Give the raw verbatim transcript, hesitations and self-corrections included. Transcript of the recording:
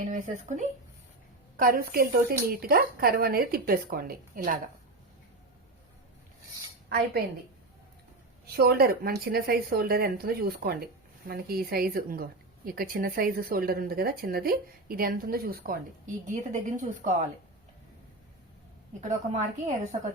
వేసేసుకుని కరువు స్కేల్ తోటి నీట్గా కరువు అనేది తిప్పేసుకోండి. ఇలాగా అయిపోయింది. షోల్డర్ మన చిన్న సైజు షోల్డర్ ఎంత ఉందో చూసుకోండి. మనకి ఈ సైజు ఇంగో ఇక్కడ చిన్న సైజు షోల్డర్ ఉంది కదా చిన్నది, ఇది ఎంత ఉందో చూసుకోండి. ఈ గీత దగ్గర చూసుకోవాలి. ఇక్కడ ఒక మార్కింగ్ ఎగస.